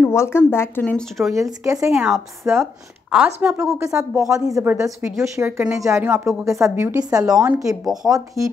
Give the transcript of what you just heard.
Welcome back to Nimz Tutorials. कैसे हैं आप सब? आज मैं आप लोगों के साथ बहुत ही ज़बरदस्त वीडियो शेयर करने जा रही हूँ। आप लोगों के साथ ब्यूटी सैलून के बहुत ही